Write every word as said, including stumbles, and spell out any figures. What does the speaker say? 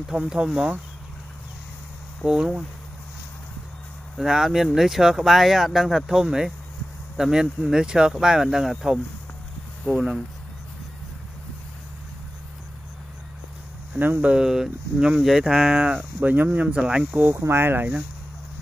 ធំធំហ្មងគោនោះថាអត់មានមនុស្សឈរក្បែរអត់ដឹងថាធំទេតែមានមនុស្សឈរក្បែរមិនដឹងថាធំគោហ្នឹងហ្នឹងបើខ្ញុំនិយាយថាបើខ្ញុំខ្ញុំស្រឡាញ់គោខ្មែរឡើយហ្នឹង។